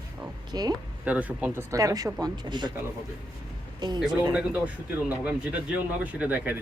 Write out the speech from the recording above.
ওকে। 1350 টাকা। 1350। দুটা কালার হবে। এই এগুলো ওড়না কিন্তু আবার সুতির ওড়না হবে। আমি যেটা যে ওড়না হবে সেটা দেখাই দিচ্ছি।